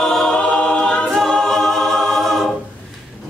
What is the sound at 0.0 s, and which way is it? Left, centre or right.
Choir, centre.